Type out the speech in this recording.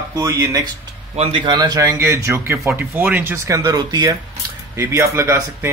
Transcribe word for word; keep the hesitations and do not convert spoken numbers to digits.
आपको ये next one दिखाना चाहेंगे जो कि चौवालीस इंचेस के अंदर होती है, ये भी आप लगा सकते हैं।